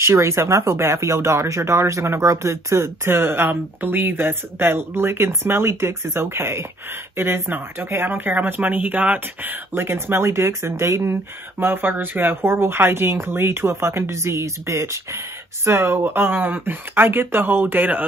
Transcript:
Sheree stuff. And I feel bad for your daughters. Your daughters are gonna grow up to believe that licking smelly dicks is okay. It is not, okay? I don't care how much money he got. Licking smelly dicks and dating motherfuckers who have horrible hygiene can lead to a fucking disease, bitch. So, I get the whole data.